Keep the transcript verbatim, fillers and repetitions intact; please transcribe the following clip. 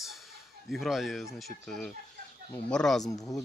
Іграє, значить, е, ну, маразм в голові.